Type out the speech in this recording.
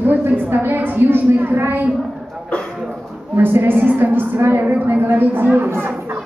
Будет представлять Южный край на Всероссийском фестивале «Рэп на голове 9».